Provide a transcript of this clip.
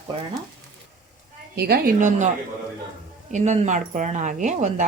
ಮಾಡ್ಕೊಳ್ಳೋಣ. ಈಗ ಇನ್ನೊಂದು ಮಾಡ್ಕೊಳ್ಳೋಣ. ಹಾಗೆ ಒಂದು.